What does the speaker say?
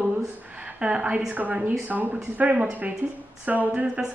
I discovered a new song which is very motivated. So this is the